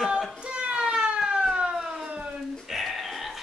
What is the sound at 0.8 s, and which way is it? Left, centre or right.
Siren, centre.